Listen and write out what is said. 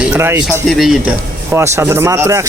Right. সাথীর এইটা। অসাধারণ, মাত্র।